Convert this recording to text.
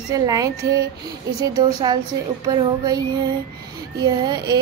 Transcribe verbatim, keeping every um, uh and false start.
इसे लाए थे, इसे दो साल से ऊपर हो गई है। यह एक।